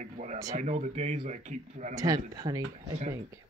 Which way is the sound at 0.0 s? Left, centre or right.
Right.